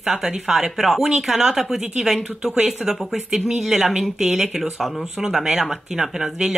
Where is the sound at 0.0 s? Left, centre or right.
Centre.